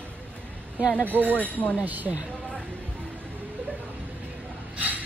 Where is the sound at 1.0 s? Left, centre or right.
Right.